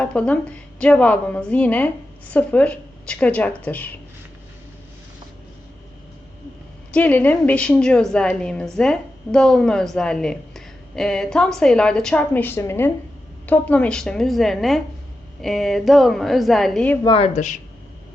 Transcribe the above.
Çarpalım. Cevabımız yine 0 çıkacaktır. Gelelim 5. özelliğimize, dağılma özelliği. Tam sayılarda çarpma işleminin toplama işlemi üzerine dağılma özelliği vardır.